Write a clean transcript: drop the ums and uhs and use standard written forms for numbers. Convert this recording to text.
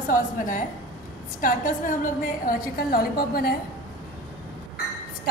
Sauce बनाया। Starters में हम लोग ने चिकन लॉलीपॉप बनाया।